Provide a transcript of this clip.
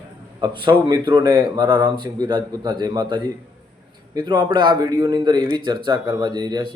આપ સૌ મિત્રોને મારા રામસિંહભાઈ રાજપૂતના જય માતાજી. મિત્રો, આપણે આ વિડીયોની અંદર એવી ચર્ચા કરવા જઈ રહ્યા છીએ.